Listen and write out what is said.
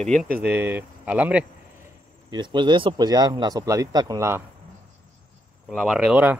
Dientes de alambre. Y después de eso, pues ya la sopladita con la barredora.